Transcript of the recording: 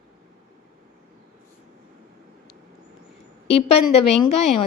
இப்போ இந்த வெங்காயம்.